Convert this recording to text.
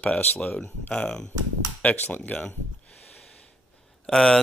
Paslode. Excellent gun.